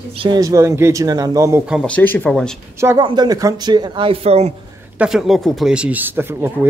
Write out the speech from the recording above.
As soon as we're engaging in a normal conversation for once. So I go up and down the country and I film different local places, different local